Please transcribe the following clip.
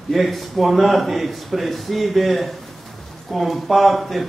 Exponate expresive, compacte.